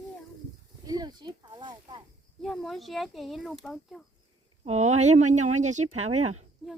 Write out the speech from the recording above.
Giờ muốn xe chỉ lục bao cho. Ồ, hay mà nhông anh ship phá vậy hả?